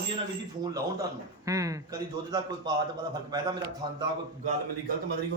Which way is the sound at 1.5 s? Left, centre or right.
Centre.